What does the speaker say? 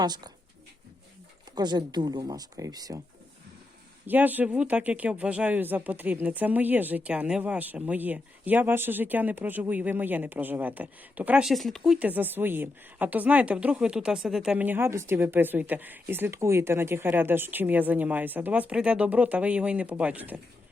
Машка. Покажи дулю, Машка, і все. Я живу так, як я вважаю за потрібне. Це моє життя, не ваше, моє. Я ваше життя не проживу, і ви моє не проживете. То краще слідкуйте за своїм. А то, знаєте, вдруг ви тут сидите, мені гадості виписуєте і слідкуєте на тихаря, де чим я займаюся. До вас прийде добро, та ви його і не побачите.